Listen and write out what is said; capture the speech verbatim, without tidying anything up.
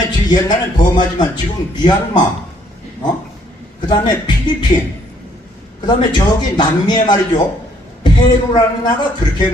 옛날엔 버마지만 지금 미얀마, 어? 그 다음에 필리핀, 그 다음에 저기 남미에 말이죠. 페루라는 나라가 그렇게.